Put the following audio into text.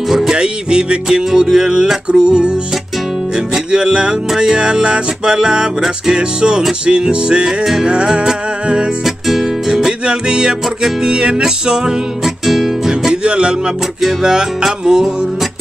Porque ahí vive quien murió en la cruz. Envidio al alma y a las palabras que son sinceras. Envidio al día porque tiene sol. Envidio al alma porque da amor.